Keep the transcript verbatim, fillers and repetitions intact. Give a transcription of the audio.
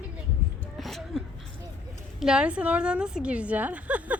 Lara, sen oradan nasıl gireceksin?